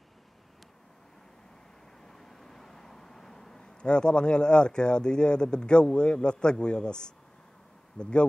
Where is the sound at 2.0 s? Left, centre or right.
Centre.